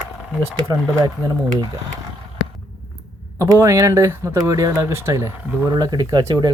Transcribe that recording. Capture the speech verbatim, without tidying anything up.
Just front back ഇങ്ങനെ move ചെയ്യുക. അപ്പോൾ എങ്ങനെയുണ്ട് ഇന്നത്തെ വീഡിയോ? എല്ലാവർക്കും ഇഷ്ടമായില്ലേ? ഇതുപോലുള്ള കിടിക്കാച്ച വീഡിയോ.